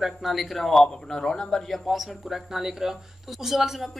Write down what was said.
Correct ना लिख रहे हो, आप अपना रोल नंबर या पासवर्ड करेक्ट ना लिख रहे हो, तो उस हवाले से मैं आपको।